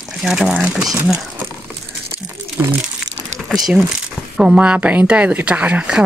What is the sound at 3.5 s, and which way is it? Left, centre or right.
Speech, centre.